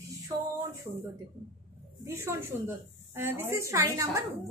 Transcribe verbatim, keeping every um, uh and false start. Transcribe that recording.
ভীষণ সুন্দর দেখুন, ভীষণ সুন্দর। This is sari number.